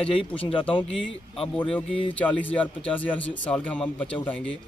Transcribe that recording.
मैं यही पूछना चाहता हूँ कि आप बोल रहे हो कि 40,000 50,000 साल का हम बच्चा उठाएंगे।